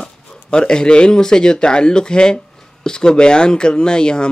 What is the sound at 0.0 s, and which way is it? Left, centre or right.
Speech, left.